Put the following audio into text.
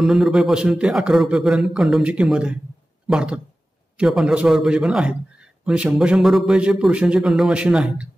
2-2 रुपयापासून ते 11 रुपयेपर्यंत कंडोमची किंमत आहे भारतात, किंवा 15-16 रुपयाचे पण आहेत. पण 100-100 रुपयाचे पुरुषांचे कंडोम असे नाहीत.